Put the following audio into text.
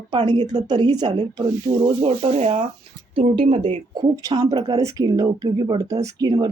पाणी घेतलं तरीही चालेल, परंतु रोज वॉटर ह्या तुरटीमध्ये खूप छान प्रकारे स्किनला उपयोगी पडतं. स्किनवर.